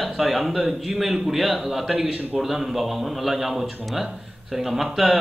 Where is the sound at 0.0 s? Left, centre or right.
Centre.